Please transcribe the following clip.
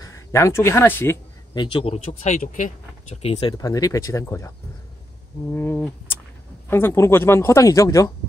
양쪽에 하나씩 왼쪽 오른쪽 사이좋게 저렇게 인사이드 판넬이 배치된 거죠. 항상 보는 거지만 허당이죠, 그죠?